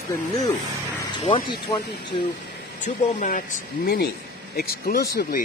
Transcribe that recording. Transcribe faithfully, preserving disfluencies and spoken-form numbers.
The new twenty twenty-two TurboMax Mini, exclusively.